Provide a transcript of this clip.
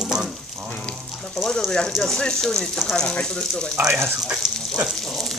なんかわざわざ安い塩に行って買い物する人がいる。あ、いや、そっか。